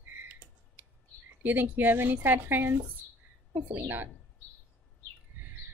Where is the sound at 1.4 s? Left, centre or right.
Right.